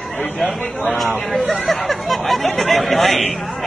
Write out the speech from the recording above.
Wow. I think they're playing.